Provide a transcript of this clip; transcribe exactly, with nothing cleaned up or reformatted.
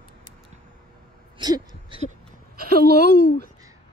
Hello.